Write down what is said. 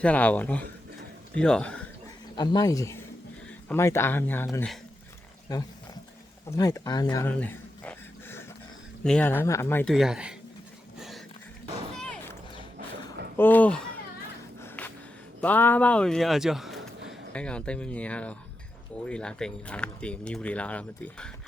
ဖြစ်လာပါတော့ပြီးတော့အမိုက်ကြီးအမိုက်တအားများလို့နေနော်အမိုက်တအားများလို့နေနေရာတိုင်းမှာအမိုက်တွေ့ရတယ်အိုးဘာမှမမြင်အကျော်အဲ့ကောင်တိတ်မမြင်ရတော့မိုးတွေလားတိမ်တွေလားတော့မသိဘူးမြူတွေလားတော့မသိ။